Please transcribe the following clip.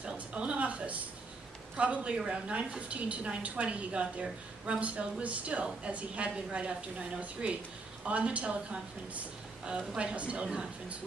Rumsfeld's own office, probably around 9:15 to 9:20 he got there. Rumsfeld was still, as he had been right after 9:03, on the teleconference, the White House teleconference.